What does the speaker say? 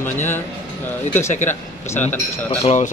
Namanya itu saya kira persyaratan-persyaratan.